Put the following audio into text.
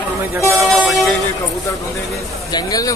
में जंगलों में भटकेंगे, कबूतर ढूंढेंगे। जंगल में।